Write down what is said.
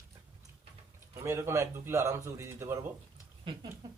আমি এরকম 1-2 কিলো আরামসে উড়িয়ে দিতে পারবো।